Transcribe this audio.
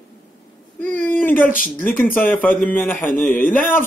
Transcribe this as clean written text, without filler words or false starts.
من قال تشد ليك نتايا في هاد المنح هنايا، الا عرفت.